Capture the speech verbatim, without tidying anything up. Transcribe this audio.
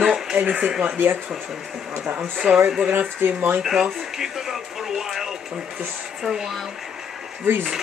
Not anything like the Xbox or anything like that. I'm sorry, we're gonna have to do Minecraft. Keep them out for a while. I'm just For a while. Reason.